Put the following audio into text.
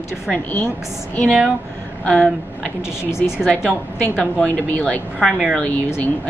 Different inks, you know, I can just use these because I don't think I'm going to be like primarily using.